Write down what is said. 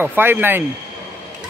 5-9.